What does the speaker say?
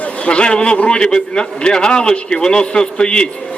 На жаль, воно вроді би для галочки, воно все стоїть.